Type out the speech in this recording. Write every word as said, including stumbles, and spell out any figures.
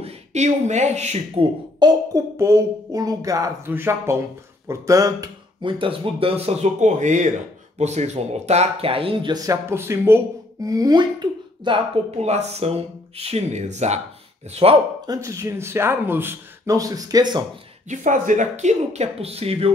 E o México ocupou o lugar do Japão. Portanto, muitas mudanças ocorreram. Vocês vão notar que a Índia se aproximou muito da população chinesa. Pessoal, antes de iniciarmos, não se esqueçam de fazer aquilo que é possível.